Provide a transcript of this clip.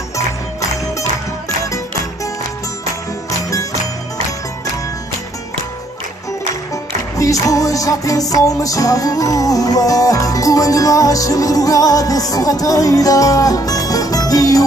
Lisboa já tem sol, mas será lua quando nasce a madrugada sorrateira. E o